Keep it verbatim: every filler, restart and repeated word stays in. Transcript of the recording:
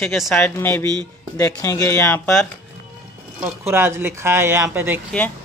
के साइड में भी देखेंगे यहाँ पर पखुराज लिखा है। यहाँ पे देखिए।